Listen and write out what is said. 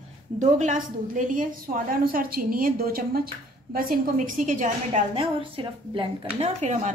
2 गिलास दूध ले लिए, स्वादानुसार चीनी है 2 चम्मच। बस इनको मिक्सी के जार में डालना है और सिर्फ ब्लेंड करना है और फिर हमारा।